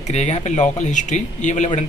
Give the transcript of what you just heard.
करिएगा यहाँ पे लोकल हिस्ट्री, ये वाले बटन।